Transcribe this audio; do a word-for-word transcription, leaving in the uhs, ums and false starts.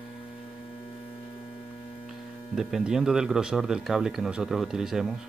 Dependiendo del grosor del cable que nosotros utilicemos,